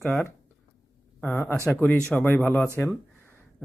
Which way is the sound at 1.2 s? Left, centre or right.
Centre.